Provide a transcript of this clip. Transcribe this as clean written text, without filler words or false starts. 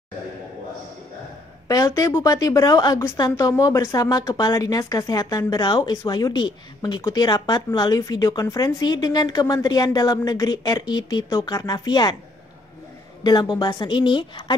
PLT Bupati Berau Agus Tantomo bersama Kepala Dinas Kesehatan Berau Iswayudi mengikuti rapat melalui video konferensi dengan Kementerian Dalam Negeri RI Tito Karnavian. Dalam pembahasan ini,